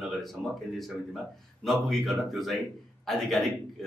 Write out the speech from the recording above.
नगरेसम्म केन्द्रीय समितिमा नपुगिकन त्यो चाहिँ आधिकारिक।